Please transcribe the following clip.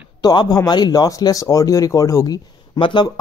तो अब हमारी lossless audio record होगी, मतलब।